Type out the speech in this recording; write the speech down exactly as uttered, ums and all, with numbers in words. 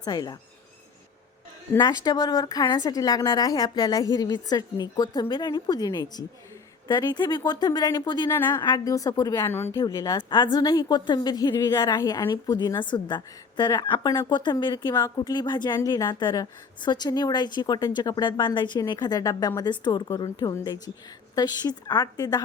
वाचायला. नाश्त्याबरोबर खाण्यासाठी लागणार आहे आपल्याला हिरवी चटणी, कोथिंबीर आणि पुदिन्याची. तर इथे मी कोथिंबीर आणि पुदिना ना आठ दिवसापूर्वी आणून ठेवलेला, अजूनही कोथिंबीर हिरवीगार आहे आणि पुदिनासुद्धा. तर आपण कोथिंबीर किंवा कुठली भाजी आणली ना तर स्वच्छ निवडायची, कॉटनच्या कपड्यात बांधायची आणि एखाद्या डब्यामध्ये स्टोअर करून ठेवून द्यायची. तशीच आठ ते दहा.